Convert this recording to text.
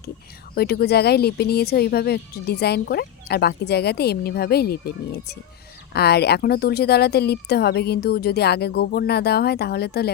কি। ওইটুকু জায়গায় লিপে নিয়েছি ওইভাবে একটু ডিজাইন করে, আর বাকি জায়গাতে এমনিভাবেই লিপে নিয়েছি। আর এখনও তুলসী তলাতে লিপতে হবে, কিন্তু যদি আগে গোবর না দেওয়া হয় তাহলে তো।